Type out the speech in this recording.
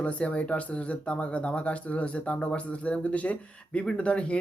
চলেছে, এটা আসতে চলেছে, ধামাকা ধামাকা আসতে চলেছে, তাণ্ডব আসতে চলেছে, এরকম কিন্তু সে বিভিন্ন ধরনের।